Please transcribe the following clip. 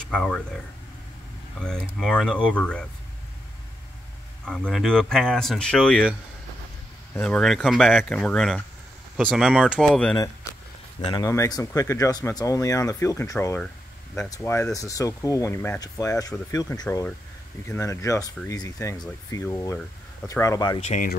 Power there. Okay, more in the over rev. I'm gonna do a pass and show you, and then we're gonna come back and we're gonna put some MR12 in it. Then I'm gonna make some quick adjustments only on the fuel controller. That's why this is so cool when you match a flash with a fuel controller. You can then adjust for easy things like fuel or a throttle body change.